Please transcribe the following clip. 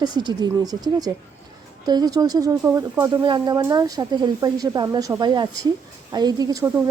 City দিয়ে নিয়েছে, ঠিক আছে। তো এই যে চলছে জোর কদমে রান্নাবান্নার সাথে হেল্পার হিসেবে আমরা সবাই আছি। আর এইদিকে ছোটো।